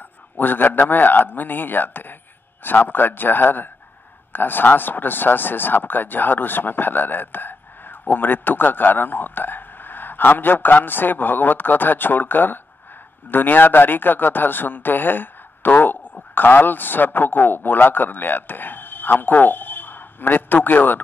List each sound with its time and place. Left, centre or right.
0.4 s a man's voice: left